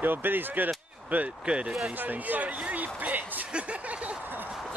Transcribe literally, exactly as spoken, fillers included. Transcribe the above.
Yo, Billy's good at, but good at these things. So do you, you bitch!